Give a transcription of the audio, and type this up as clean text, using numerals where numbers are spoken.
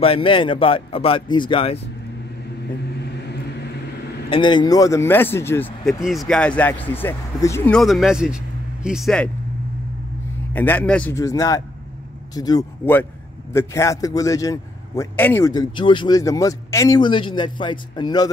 By men about these guys, and then ignore the messages that these guys actually said. Because you know the message he said. And that message was not to do what the Catholic religion, what any, the Jewish religion, the Muslim, any religion that fights another.